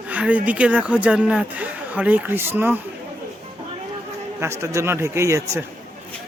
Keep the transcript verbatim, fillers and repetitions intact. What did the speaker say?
আর এদিকে দেখো জান্নাত, হরে কৃষ্ণ, গাছটার জন্য ঢেকেই যাচ্ছে।